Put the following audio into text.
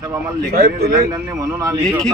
साहेब, आम्हाला लेखी दिला त्यांनी म्हणून आम्ही. लेखी.